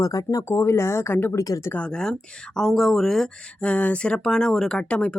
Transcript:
கட்டின கோவிலை கண்டுபிடிக்கிறதுக்காக அவங்க ஒரு சிறப்பான ஒரு கட்டமைப்பு.